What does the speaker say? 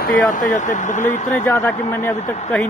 आते जाते मतलब इतने ज़्यादा कि मैंने अभी तक कहीं।